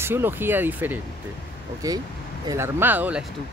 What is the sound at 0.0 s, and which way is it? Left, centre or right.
Speech, centre.